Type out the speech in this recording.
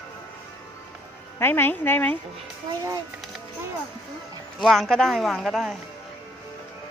ได้ไหมได้ไหม ไม่ได้ไม่หรอก วางก็ได้วางก็ได้